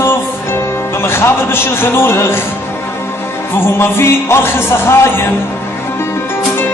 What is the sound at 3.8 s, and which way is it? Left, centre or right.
Speech, left.